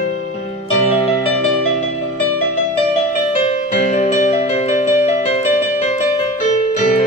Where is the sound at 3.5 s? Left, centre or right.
Left.